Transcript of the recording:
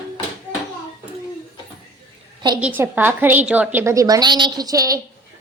થઈ ગઈ છે ભાખરી, જો આટલી બધી બનાવી નાખી છે.